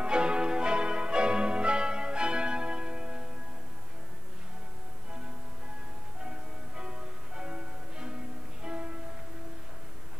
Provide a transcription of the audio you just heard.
(no speech)